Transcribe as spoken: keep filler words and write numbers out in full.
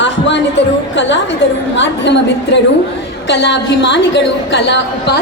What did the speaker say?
ಆಹ್ವಾನಿತರು, ಕಲಾವಿದರು, ಮಾಧ್ಯಮ ಮಿತ್ರರು, ಕಲಾಭಿಮಾನಿಗಳು, ಕಲಾ.